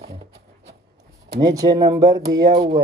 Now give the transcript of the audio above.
नीचे नंबर दिया हुआ।